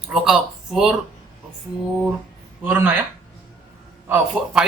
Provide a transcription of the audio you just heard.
ఒక ఫోర్ ఉన్నాయా? 5.